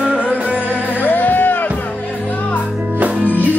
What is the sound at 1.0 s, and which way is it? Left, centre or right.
Music, left.